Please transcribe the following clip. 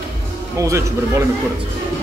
Uzet ću bre, boli me kurac.